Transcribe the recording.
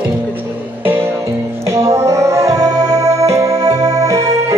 (no speech)